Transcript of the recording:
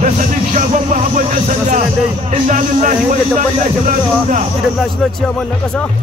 Da Sadiq Shagon Bahagon 'yan sanda. Inna lillahi wa inna ilaihi raji'un. Gidan national chairman na ƙasa.